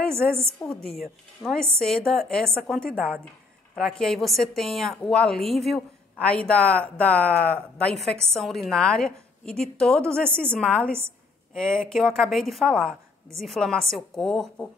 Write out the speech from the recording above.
3 vezes por dia. Não exceda essa quantidade, para que aí você tenha o alívio aí da infecção urinária e de todos esses males que eu acabei de falar. Desinflamar seu corpo.